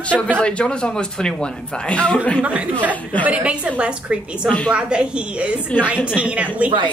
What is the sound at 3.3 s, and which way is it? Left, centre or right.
A woman's voice, right.